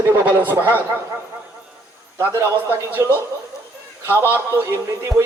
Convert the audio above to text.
দিব, বলেন সুবহান। তাদের অবস্থা কি ছিল? খাবার তো এমনিতেই ওই।